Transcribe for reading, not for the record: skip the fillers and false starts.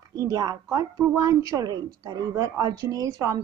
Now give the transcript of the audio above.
India are called Purvanchal Range. The river originates from